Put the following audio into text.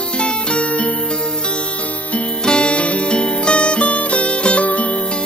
(no speech)